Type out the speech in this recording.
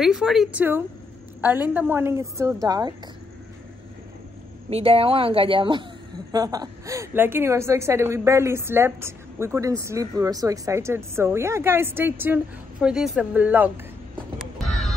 3:42 early in the morning, it's still dark. Mida ya wanga jamaa. Lakini we were so excited. We barely slept. We couldn't sleep. We were so excited. So yeah, guys, stay tuned for this vlog.